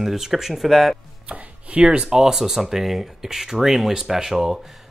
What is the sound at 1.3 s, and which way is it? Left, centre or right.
Speech, right.